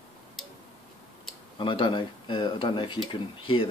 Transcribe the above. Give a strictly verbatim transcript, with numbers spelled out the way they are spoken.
And I don't know, uh, I don't know if you can hear.